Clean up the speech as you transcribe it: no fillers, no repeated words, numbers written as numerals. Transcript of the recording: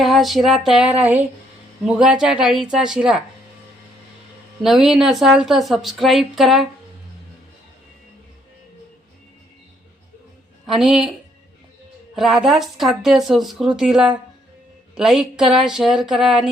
हा शिरा तयार आहे, मुगाच्या डाळीचा शिरा. नवीन असाल तर सबस्क्राईब करा आणि राधास खाद्य संस्कृतीला लाईक करा, शेअर करा आणि.